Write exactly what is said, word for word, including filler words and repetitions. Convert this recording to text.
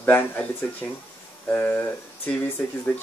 Ben Ali Tekin. Ee, T V sekizdeki